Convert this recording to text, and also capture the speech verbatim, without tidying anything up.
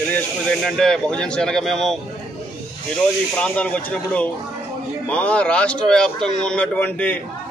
తెలియజేసుకునేది ఏంటంటే, బహుజన సేనగా మేము ఈరోజు ఈ ప్రాంతానికి వచ్చినప్పుడు మా రాష్ట్ర వ్యాప్తంగా ఉన్నటువంటి